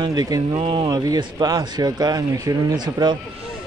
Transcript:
De que no había espacio acá en el Jirón Lienzo Prado.